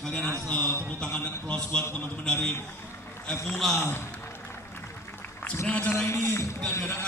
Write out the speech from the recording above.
Kalian harus tepuk tangan dan applause buat teman-teman dari FUA. Sebenarnya acara ini tidak diadakan.